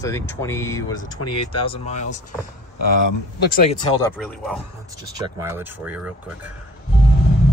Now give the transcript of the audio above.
I think 28,000 miles. Looks like it's held up really well. Let's just check mileage for you real quick.